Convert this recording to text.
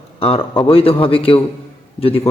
আর অবৈধভাবে কেউ যদি